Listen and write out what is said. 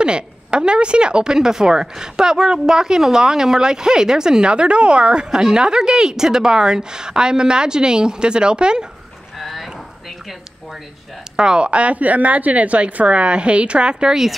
It. I've never seen it open before, but we're walking along and we're like, hey, there's another door, another gate to the barn. I'm imagining, does it open? I think it's boarded shut. Oh, I imagine it's like for a hay tractor. You